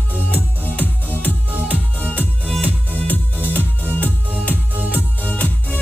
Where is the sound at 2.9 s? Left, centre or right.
Left.